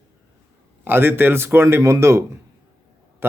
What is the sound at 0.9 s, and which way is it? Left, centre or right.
A man's voice, right.